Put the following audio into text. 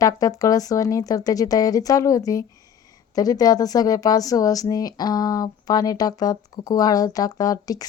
टाकतात कळसवणी, तर त्याची तयारी चालू होती. तरी ते आता सगळे पाच सुवासनी पाणी टाकतात, कुकू हळद टाकतात, टिक्स.